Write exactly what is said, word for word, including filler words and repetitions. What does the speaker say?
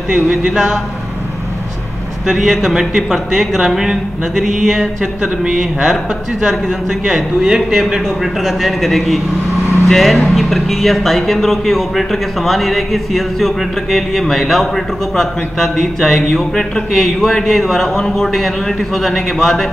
हुए जिला स्तरीय कमेटी प्रत्येक ग्रामीण नगरीय क्षेत्र में हर पच्चीस हजार की जनसंख्या हेतु एक टेबलेट ऑपरेटर का चयन करेगी। चयन की प्रक्रिया स्थायी केंद्रों के ऑपरेटर के समान ही रहेगी। C L C operator के लिए महिला ऑपरेटर को प्राथमिकता दी जाएगी। ऑपरेटर के U I D A I द्वारा ऑनबोर्डिंग एनालिटिक्स हो जाने के बाद।